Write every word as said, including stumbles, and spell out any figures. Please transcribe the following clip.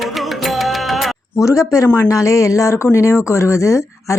முருகப்பெருமானாலே எல்லாருக்கும் நினைவுக்கு வருவது.